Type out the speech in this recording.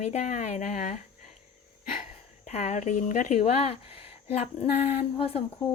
ไม่ได้นะคะ ทารินก็ถือว่า หลับนานพอสมคว